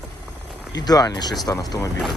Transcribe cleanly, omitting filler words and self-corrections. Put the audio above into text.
Ідеальніший стан автомобіля.